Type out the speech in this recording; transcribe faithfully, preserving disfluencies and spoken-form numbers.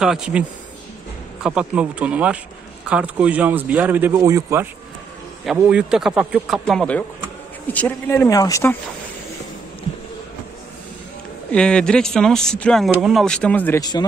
Takibin kapatma butonu var. Kart koyacağımız bir yer, bir de bir oyuk var. Ya bu oyukta kapak yok, kaplama da yok. İçeri binelim yavaştan. Ee, direksiyonumuz Citroen grubunun alıştığımız direksiyonu.